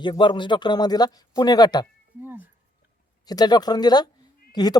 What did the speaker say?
एक बार म्हणजे डॉक्टरांना दिला पुणे गाठा. इथल्या डॉक्टरांनी दिला की इथं.